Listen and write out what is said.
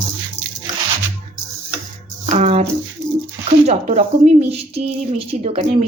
আর এখন যত রকমই মিষ্টি দোকানের।